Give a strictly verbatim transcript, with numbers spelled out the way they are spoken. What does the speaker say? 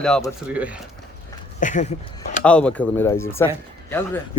Hala batırıyor ya. Al bakalım Eraycığım sen. Gel, gel buraya.